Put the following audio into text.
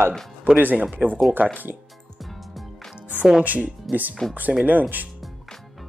Por exemplo, eu vou colocar aqui fonte desse público semelhante.